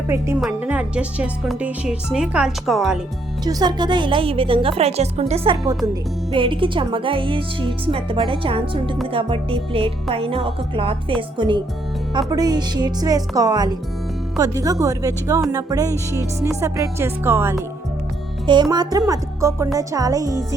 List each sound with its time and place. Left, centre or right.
0.1 s speech: centre
3.4 s speech: centre